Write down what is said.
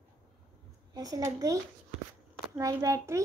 ऐसे लग गई हमारी बैटरी।